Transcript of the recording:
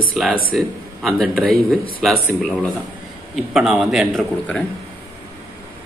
Slash அந்த drive slash simple, அவ்வளோதான். இப்போ நான் வந்து என்ட்ரு கொடுக்குறேன்.